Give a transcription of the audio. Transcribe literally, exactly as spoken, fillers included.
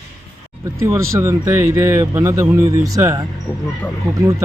ಪ್ರತಿ ವರ್ಷದಂತೆ ಇದೇ ಬನದ ಹುಣ್ಣಿಮೆ ದಿವಸ ಕುಕ್ನೂರು.